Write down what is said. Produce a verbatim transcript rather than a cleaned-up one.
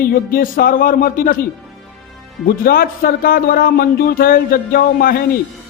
યોગ્ય સારવાર મળતી નથી. ગુજરાત સરકાર દ્વારા મંજૂર થયેલ જગ્યાઓ માહેની.